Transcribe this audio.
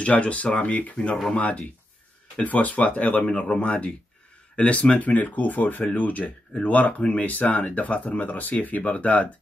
الزجاج والسيراميك من الرمادي، الفوسفات أيضا من الرمادي، الإسمنت من الكوفة والفلوجة، الورق من ميسان، الدفاتر المدرسية في بغداد.